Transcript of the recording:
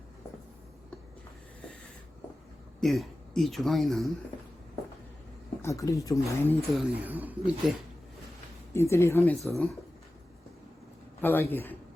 예, 이 주방에는 아크릴이 좀 많이 들어가네요. 밑에 인테리어 하면서 바닥에.